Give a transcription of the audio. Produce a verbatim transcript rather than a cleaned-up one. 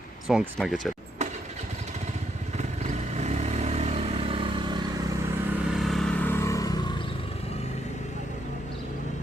Son kısma geçelim.